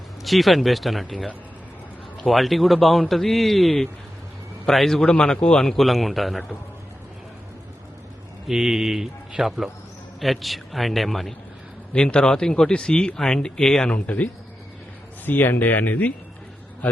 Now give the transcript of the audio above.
Cheap and best అన్నట్టు. ఇంకా quality కూడా బాగుంటుంది, ప్రైస్ కూడా మనకు అనుకూలంగా ఉంటుంది అన్నట్టు ఈ షాప్లో H&M అని. దీని తర్వాత ఇంకోటి C&A అని ఉంటుంది. C&A అనేది.